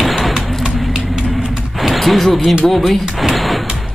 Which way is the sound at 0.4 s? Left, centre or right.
Centre.